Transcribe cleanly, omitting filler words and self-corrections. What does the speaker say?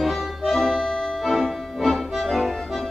(no speech)